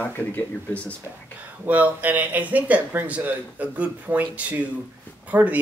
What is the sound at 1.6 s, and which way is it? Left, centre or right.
Speech, right.